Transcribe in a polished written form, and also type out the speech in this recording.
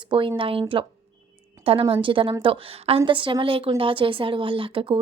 పోయింది ఆ ఇంట్లో. తన మంచితనంతో అంత శ్రమ లేకుండా చేశాడు వాళ్ళ అక్కకు.